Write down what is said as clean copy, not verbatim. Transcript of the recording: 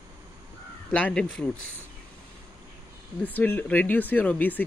Plantain fruits. This will reduce your obesity.